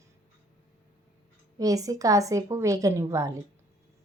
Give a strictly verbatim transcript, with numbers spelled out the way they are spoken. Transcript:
వేసి కాసేపు వేగనివ్వాలి.